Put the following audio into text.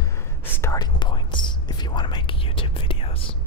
Starting points if you want to make YouTube videos.